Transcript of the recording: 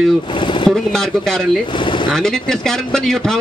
यो सुरुङ मार्गको कारणले हामीले त्यसकारण पनि यो ठाउँ।